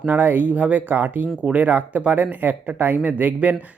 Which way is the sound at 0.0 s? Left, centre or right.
Right.